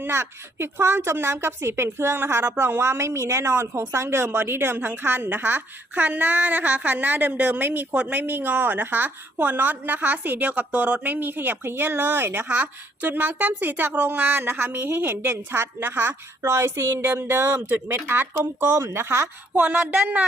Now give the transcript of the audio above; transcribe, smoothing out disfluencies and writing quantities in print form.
หนักพลิกคว่ำจมน้ำกับสีเปลี่ยนเครื่องนะคะ รับรองว่าไม่มีแน่นอนโครงสร้างเดิมบอดี้เดิมทั้งคันนะคะ คันหน้านะคะคันหน้าเดิมๆไม่มีคดไม่มีงอนะคะ หัวน็อตนะคะ สีเดียวกับตัวรถไม่มีขยับเขยื้อนเลยนะคะ จุด mark แต้มสีจากโรงงานนะคะ มีให้เห็นเด่นชัดนะคะ รอยซีลเดิมๆจุดเม็ดอาร์ตกลมๆนะคะ หัวน็อตด้านใน